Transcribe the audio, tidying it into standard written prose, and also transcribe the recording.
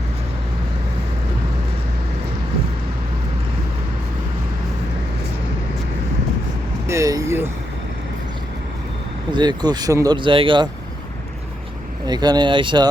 এই যে খুব সুন্দর জায়গা, এখানে আইসা।